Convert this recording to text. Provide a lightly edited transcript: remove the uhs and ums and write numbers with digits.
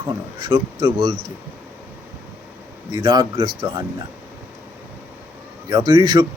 কখনো সত্য বলতে দ্বিধাগ্রস্ত হন না। যতই সত্য।